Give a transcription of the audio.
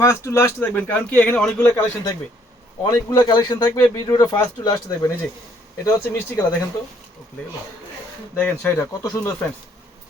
First to last দেখবেন, কারণ কি এখানে অনেকগুলো কালেকশন থাকবে, অনেকগুলো কালেকশন থাকবে। ভিডিওটা first to last দেখবেন। এই যে এটা হচ্ছে মিষ্টি কালার, দেখেন তো, দেখেন শাড়িটা কত সুন্দর ফ্রেন্ডস।